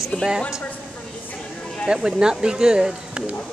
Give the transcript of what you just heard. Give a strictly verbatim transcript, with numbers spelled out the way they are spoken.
The bat. That would not be good.